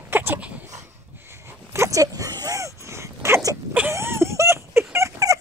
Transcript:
Catch it. Catch it. Catch it.